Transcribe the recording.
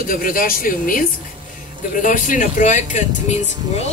Dobrodošli u Minsk, dobrodošli na projekat Minsk World.